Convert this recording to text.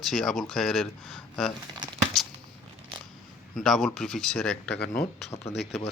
Abul খায়েরের double প্রিফিক্সের 1 টাকার note আপনারা দেখতে পাচ্ছেন।